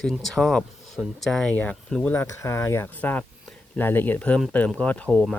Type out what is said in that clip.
ชื่นชอบสนใจอยากรู้ราคาอยากทราบรายละเอียดเพิ่มเติมก็โทรมา